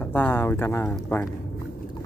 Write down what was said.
Tak tahu ikan apa ini.